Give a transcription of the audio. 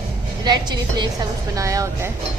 Red chilli flakes का कुछ बनाया होता है।